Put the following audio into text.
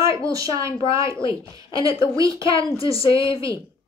Will shine brightly, and at the weekend deserving.